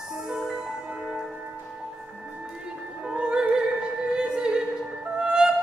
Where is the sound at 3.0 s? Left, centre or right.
Centre.